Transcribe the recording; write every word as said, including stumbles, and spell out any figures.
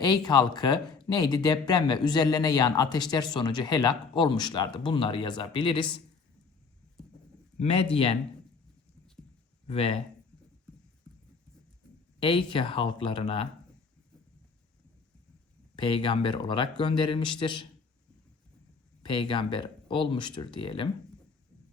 Eyk halkı neydi? Deprem ve üzerlerine yağan ateşler sonucu helak olmuşlardı. Bunları yazabiliriz. Medyen ve Eyke halklarına peygamber olarak gönderilmiştir. Peygamber olmuştur diyelim.